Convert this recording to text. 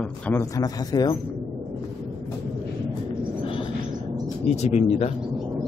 가마솥 하나 사세요. 이 집입니다.